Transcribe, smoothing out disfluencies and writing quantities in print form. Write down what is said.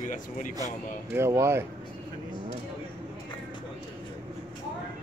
That's what do you call them? Yeah, why?